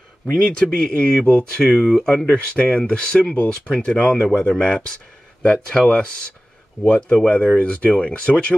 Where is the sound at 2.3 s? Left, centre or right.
Left.